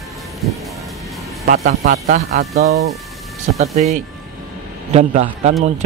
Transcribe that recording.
patah-patah atau seperti, dan bahkan muncul.